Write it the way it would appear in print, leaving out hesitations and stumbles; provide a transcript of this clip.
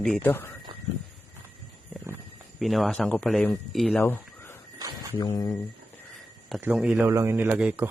Dito. Yan. Binawasan ko pala yung ilaw. Yung tatlong ilaw lang yung nilagay ko.